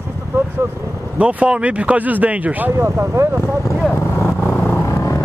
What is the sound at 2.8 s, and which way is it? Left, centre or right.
Speech, right.